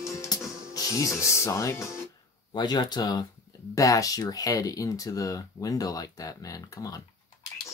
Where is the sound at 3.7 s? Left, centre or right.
Left.